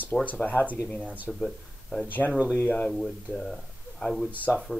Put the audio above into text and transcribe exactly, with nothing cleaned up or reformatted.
Sports, if I had to give you an answer, but uh, generally I would uh, I would suffer.